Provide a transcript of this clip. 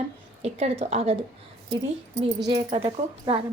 ఇక్కడితో ఆగదు. ఇది మీ విజయ కథకు ప్రారంభం.